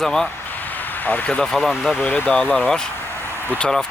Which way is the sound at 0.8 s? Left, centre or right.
Left.